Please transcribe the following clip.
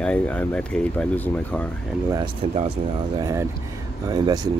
I paid by losing my car and the last $10,000 I had invested in.